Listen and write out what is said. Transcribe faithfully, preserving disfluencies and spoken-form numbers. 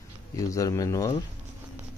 User manual.